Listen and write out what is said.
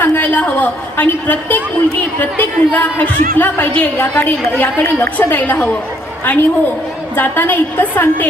सांगायला हवं आणि प्रत्येक मुलगी, प्रत्येक मुलगा हा शिकला पाहिजे याकडे लक्ष द्यायला हवं. आणि हो, जाताना इतकंच सांगते.